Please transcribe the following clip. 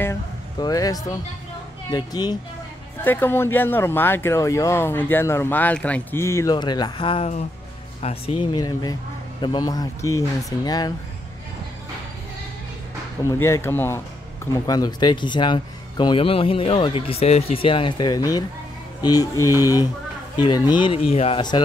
Todo esto de aquí. Este es como un día normal, creo yo. Un día normal, tranquilo, relajado. Así, miren, ve. Nos vamos aquí a enseñar. Como un día, como cuando ustedes quisieran, como yo me imagino yo, que ustedes quisieran venir y venir y hacer.